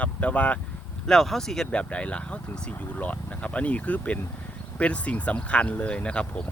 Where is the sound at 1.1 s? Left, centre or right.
Centre.